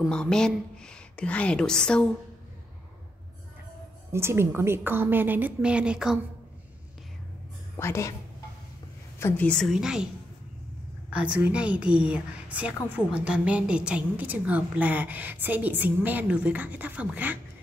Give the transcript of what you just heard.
Màu men, thứ hai là độ sâu. Những chiếc bình có bị co men hay nứt men hay không. Quá đẹp. Phần phía dưới này, ở dưới này thì sẽ không phủ hoàn toàn men để tránh cái trường hợp là sẽ bị dính men đối với các cái tác phẩm khác.